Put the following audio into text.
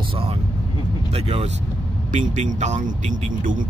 Song that goes bing, bing, dong, ding, ding, dong.